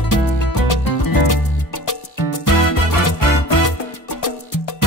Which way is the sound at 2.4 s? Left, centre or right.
Left.